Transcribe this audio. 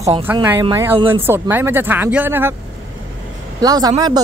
ของข้างในไหมเอาเงินสดไหมมันจะถามเยอะนะครับ เราสามารถเบิก